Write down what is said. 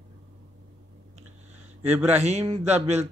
ابراہیم دا بل۔